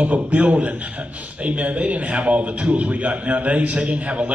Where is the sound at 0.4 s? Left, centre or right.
Right.